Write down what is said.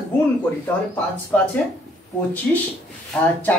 গুণ করি তাহলে 5 5 25 আর 4।